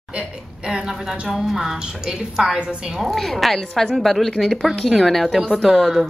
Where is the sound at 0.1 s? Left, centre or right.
Right.